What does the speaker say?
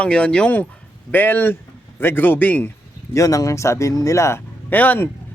Yon yung bell regrooving. Yun ang sabi nila. Ngayon,